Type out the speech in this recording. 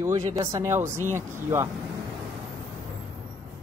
Hoje é dessa Neozinha aqui, ó.